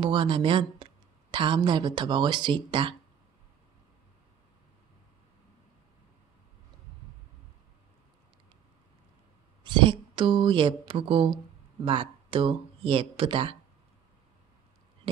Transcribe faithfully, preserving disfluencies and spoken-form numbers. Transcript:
보관하면 다음 날부터 먹을 수 있다. 색도 예쁘고 맛도 예쁘다.